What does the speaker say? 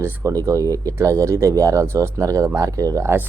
తెలుసుకోండి. ఇట్లా జరిగితే బేరాలు చూస్తున్నారు కదా మార్కెట్.